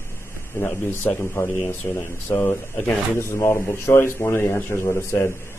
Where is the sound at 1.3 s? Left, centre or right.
Left.